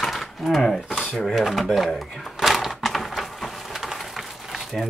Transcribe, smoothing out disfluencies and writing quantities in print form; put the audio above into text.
Alright, let's see what we have in the bag. Stand.